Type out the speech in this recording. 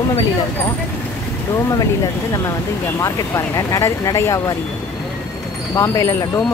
டோமவெளியில் இருக்கோம். டோமவெளியிலேருந்து நம்ம வந்து இங்கே மார்க்கெட் பாருங்கள். நடையாவாரி பாம்பேல இல்லை,.